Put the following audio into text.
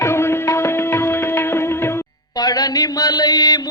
Palanimalai.